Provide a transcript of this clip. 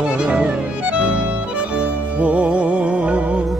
Oh.